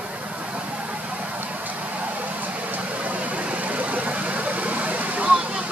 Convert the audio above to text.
(no speech)